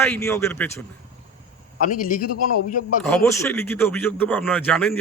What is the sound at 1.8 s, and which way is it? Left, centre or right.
Speech, left.